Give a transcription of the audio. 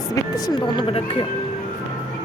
Bitti, şimdi onu bırakıyor.